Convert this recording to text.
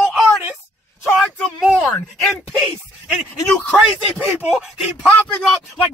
Artist trying to mourn in peace, and you crazy people keep popping up like